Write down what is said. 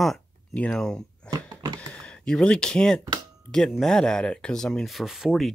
You know, you really can't get mad at it, because, I mean, for 40